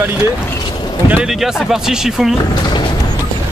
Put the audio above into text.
Validé. Donc allez les gars, c'est parti, Shifumi.